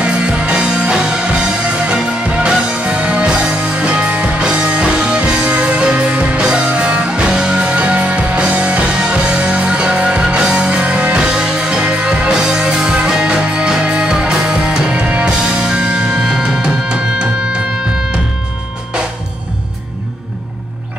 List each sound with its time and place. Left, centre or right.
0.0 s music: right